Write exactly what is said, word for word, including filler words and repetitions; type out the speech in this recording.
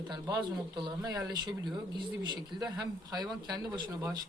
Bazı noktalarına yerleşebiliyor. Gizli bir şekilde hem hayvan kendi başına bağışıklık